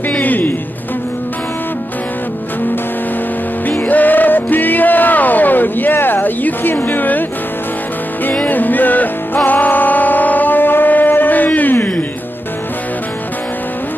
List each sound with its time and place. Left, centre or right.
0.2 s music: left
3.8 s music: left
8.5 s music: left
9.5 s a sound: left